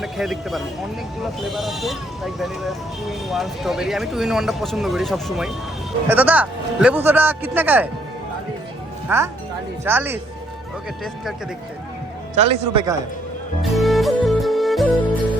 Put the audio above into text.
খেয়ে দেখতে পারেন। অনেকগুলো ফ্লেভার আছে, like vanilla, 2 in 1, strawberry. আমি 2 ইন 1টা পছন্দ করি সবসময়। এ দাদা, লেবু সোডা कितने का है? हाँ, 40। ओके, टेस्ट करके देखते हैं। 40 रुपए का है।